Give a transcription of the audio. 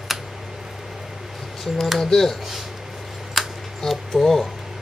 立花でアップを。